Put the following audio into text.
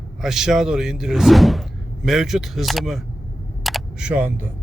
Aşağı doğru indirirsem mevcut hızımı şu anda.